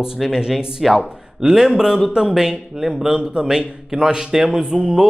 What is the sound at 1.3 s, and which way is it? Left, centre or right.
A man's voice, centre.